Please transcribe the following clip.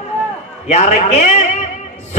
ಯಾರಕ್ಕೆ?